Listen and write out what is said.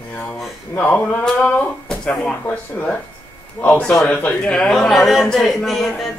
Yeah, no. Is that mine? Question left. Oh, sorry, I thought you were giving me Yeah, no, I'm taking that back.